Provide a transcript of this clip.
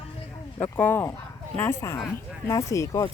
แล้วก็หน้า3หน้า4ก็